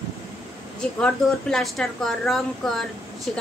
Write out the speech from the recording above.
যে ঘর দুয়ার প্লাস্টার কর, রং কর।